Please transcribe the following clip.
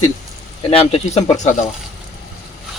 त्यांनी आमच्याशी संपर्क साधावा.